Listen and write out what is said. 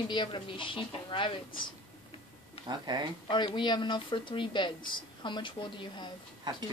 Be able to be sheep and rabbits. Okay. Alright, we have enough for 3 beds. How much wool do you have? Have 2.